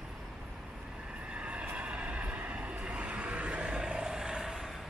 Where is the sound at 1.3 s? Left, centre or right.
Centre.